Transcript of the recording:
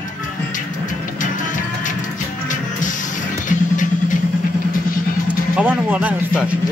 I wonder what that was for.